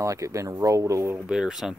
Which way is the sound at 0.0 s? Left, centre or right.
Right.